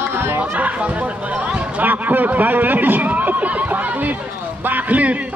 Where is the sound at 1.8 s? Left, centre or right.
Right.